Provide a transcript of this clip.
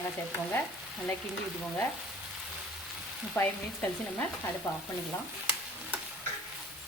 சேர்த்துக்கோங்க. நல்லா கிண்டி விட்டுக்கோங்க. 5 மினிட்ஸ் கழித்து நம்ம அடுப்பை ஆஃப் பண்ணிக்கலாம்.